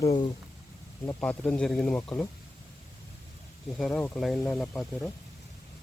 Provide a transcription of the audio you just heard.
ఇలా పాతడం జరిగింది మొక్కలు. చూసారా, ఒక లైన్లో ఎలా పాతారు.